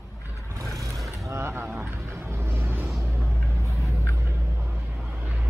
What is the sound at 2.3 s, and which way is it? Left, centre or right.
Vehicle, right.